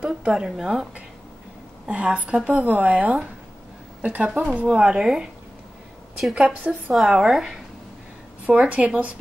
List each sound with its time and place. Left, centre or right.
0.0 s a woman's voice: centre
1.9 s a woman's voice: centre
6.3 s a woman's voice: centre
6.9 s a woman's voice: centre